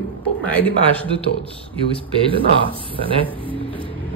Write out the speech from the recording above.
O mais debaixo de todos. E o espelho, nossa, né?